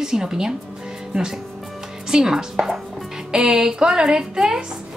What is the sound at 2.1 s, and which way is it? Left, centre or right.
A woman's voice, centre.